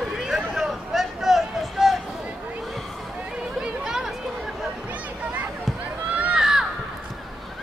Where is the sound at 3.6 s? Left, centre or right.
Centre.